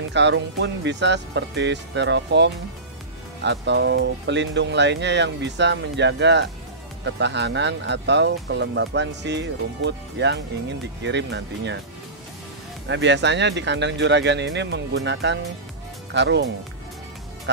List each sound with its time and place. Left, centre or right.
0.1 s speech: right
12.8 s speech: right